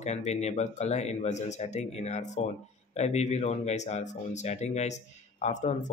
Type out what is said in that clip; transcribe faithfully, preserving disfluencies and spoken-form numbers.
Can we enable color inversion setting in our phone? Guys, we will on guys our phone setting guys. After on